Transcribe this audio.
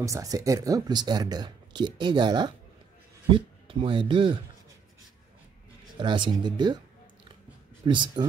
Comme ça, c'est R1 plus R2 qui est égal à 8 moins 2 racine de 2 plus 1.